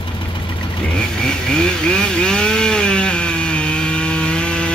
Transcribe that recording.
(no speech)